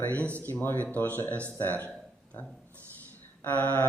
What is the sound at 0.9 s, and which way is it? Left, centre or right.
Speech, left.